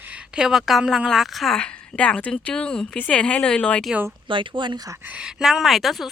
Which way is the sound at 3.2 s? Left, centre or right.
Centre.